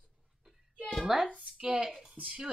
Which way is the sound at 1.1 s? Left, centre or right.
Centre.